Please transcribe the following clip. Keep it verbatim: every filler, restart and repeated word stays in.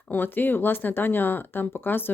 От, і, власне, Таня там показує.